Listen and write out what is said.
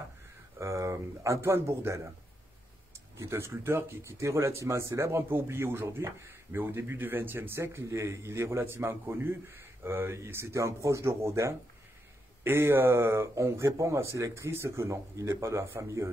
Antoine Bourdelle, qui est un sculpteur qui était relativement célèbre, un peu oublié aujourd'hui, mais au début du XXe siècle, il est relativement connu. C'était un proche de Rodin. Et on répond à ces lectrices que non, il n'est pas de la famille.